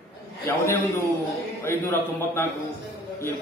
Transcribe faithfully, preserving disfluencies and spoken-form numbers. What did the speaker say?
ಯಾವುದೇ ಒಂದು ಐದುನೂರ ತೊಂಬತ್ನಾಲ್ಕು.